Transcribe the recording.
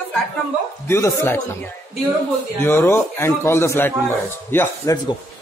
Flat number? Give the flat number. Deoro bol diya. Deoro and call the flat number also. Yeah, let's go.